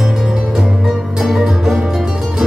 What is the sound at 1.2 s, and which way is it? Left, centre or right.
Music, centre.